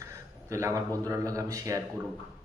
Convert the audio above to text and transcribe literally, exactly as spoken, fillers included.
তাহলে আমার বন্ধুরার লগে আমি শেয়ার করুম।